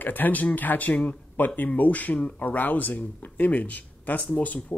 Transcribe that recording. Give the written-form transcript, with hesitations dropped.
Attention catching, but emotion arousing image. That's the most important.